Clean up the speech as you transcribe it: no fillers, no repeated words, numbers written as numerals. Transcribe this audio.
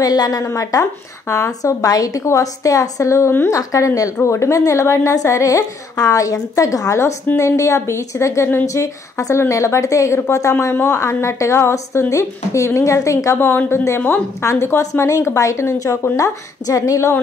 వెళ్ళాను అనమాట. సో బయటకు వస్తే అసలు అక్కడ రోడ్డు మీద నిలబడినా సరే ఎంత గాలి వస్తుందండి ఆ బీచ్ దగ్గర నుంచి. అసలు నిలబడితే ఎగిరిపోతామేమో అన్నట్టుగా వస్తుంది. ఈవినింగ్ వెళ్తే ఇంకా బాగుంటుందేమో, అందుకోసమని ఇంక బయట నుంచోకుండా జర్నీలో.